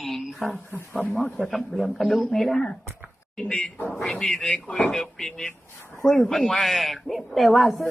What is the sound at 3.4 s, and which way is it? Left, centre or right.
A woman's voice, centre.